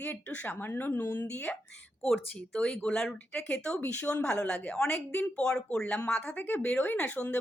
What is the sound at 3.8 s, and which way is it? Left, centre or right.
Speech, left.